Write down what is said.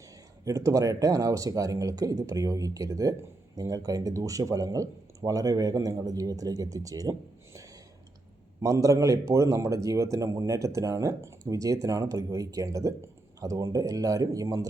എടുത്തു പറയട്ടെ, അനാവശ്യ കാര്യങ്ങൾക്ക് ഇത് പ്രയോഗിക്കരുത്. നിങ്ങൾക്കതിന്റെ ദൂഷ്യഫലങ്ങൾ വളരെ വേഗം നിങ്ങളുടെ ജീവിതത്തിലേക്ക് എത്തിച്ചേരും. മന്ത്രങ്ങൾ എപ്പോഴും നമ്മുടെ ജീവിതത്തിന്റെ മുന്നേറ്റത്തിനാണ്, വിജയത്തിനാണ് പ്രയോഗിക്കേണ്ടത്. അതുകൊണ്ട് എല്ലാവരും ഈ മന്ത്രം.